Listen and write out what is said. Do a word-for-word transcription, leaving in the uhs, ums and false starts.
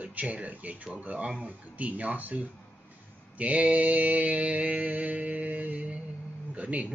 Chơi lại chế chuộng cái ông cứ tì nhỏ sư chế cái này.